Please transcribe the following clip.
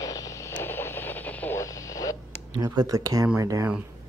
I'm gonna put the camera down.